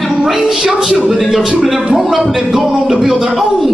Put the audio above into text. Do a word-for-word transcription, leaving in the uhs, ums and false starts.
Raised your children, and your children have grown up and they've gone on to build their own.